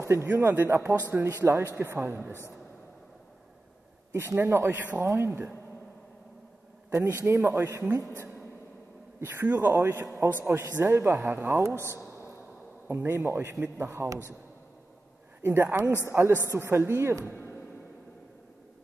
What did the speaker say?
Den Jüngern, den Aposteln nicht leicht gefallen ist. Ich nenne euch Freunde, denn ich nehme euch mit. Ich führe euch aus euch selber heraus und nehme euch mit nach Hause. In der Angst, alles zu verlieren.